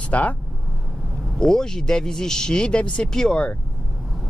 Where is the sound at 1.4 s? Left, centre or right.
Centre.